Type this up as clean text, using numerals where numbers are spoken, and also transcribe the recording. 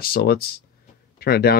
So let's turn it down.